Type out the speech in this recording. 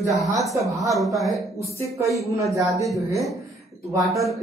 जहाज का भार होता है उससे कई गुना ज्यादा जो है वाटर।